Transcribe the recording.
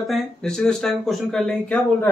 हैं, निश्चित इस टाइप का क्वेश्चन कर लें। क्या बोल रहा है?